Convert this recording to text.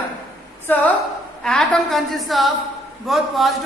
So atom consist of both positive.